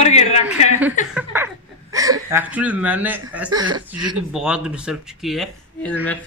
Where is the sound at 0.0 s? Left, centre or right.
Centre.